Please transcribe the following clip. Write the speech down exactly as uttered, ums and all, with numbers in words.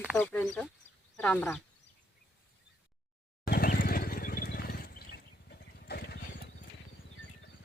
तोपर्यंत राम राम.